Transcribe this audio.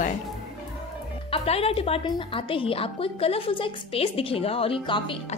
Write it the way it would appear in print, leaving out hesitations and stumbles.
Applied art department में आते ही आपको एक कलरफुल सा एक स्पेस दिखेगा और ये काफ़ी।